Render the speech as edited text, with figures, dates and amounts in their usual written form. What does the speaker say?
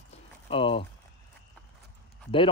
They